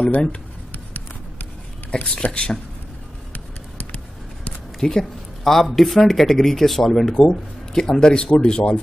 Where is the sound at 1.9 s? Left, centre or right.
Left.